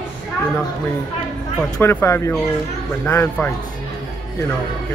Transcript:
You know, I mean, for a 25-year-old with 9 fights, you know,